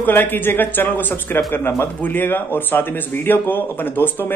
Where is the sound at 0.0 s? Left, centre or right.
Left.